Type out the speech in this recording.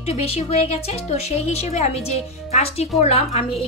একটু বেশি হয়ে গেছে, তো সেই হিসেবে আমি যে কাজটি করলাম, আমি।